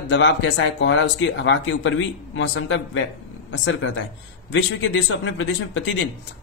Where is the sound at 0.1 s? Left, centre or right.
Left.